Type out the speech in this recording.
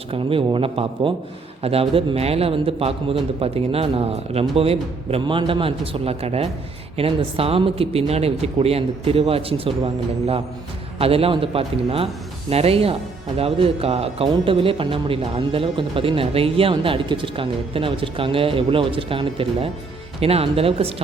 வச்சுருக்காங்கன்னு ஒவ்வொன்றா பார்ப்போம். அதாவது மேலே வந்து பார்க்கும்போது வந்து பார்த்திங்கன்னா நான் ரொம்பவே பிரம்மாண்டமாக இருந்துச்சுன்னு சொல்லலாம் கடை. ஏன்னா இந்த சாமிக்கு பின்னாடி வைக்கக்கூடிய அந்த திருவாச்சின்னு சொல்லுவாங்க இல்லைங்களா, அதெல்லாம் வந்து பார்த்திங்கன்னா நிறையா, அதாவது கவுண்டபிளே பண்ண முடியல. அந்தளவுக்கு வந்து பார்த்திங்கன்னா நிறையா வந்து அடுக்கி வச்சுருக்காங்க. எத்தனை வச்சுருக்காங்க, எவ்வளோ வச்சுருக்காங்கன்னு தெரில. ஏன்னா அந்தளவுக்கு.